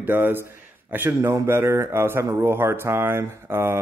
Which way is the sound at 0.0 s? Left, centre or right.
Right.